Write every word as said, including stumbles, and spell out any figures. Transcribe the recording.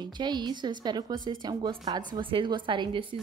Gente, é isso. Eu espero que vocês tenham gostado. Se vocês gostarem desses